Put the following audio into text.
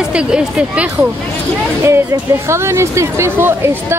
Este espejo. Reflejado en este espejo está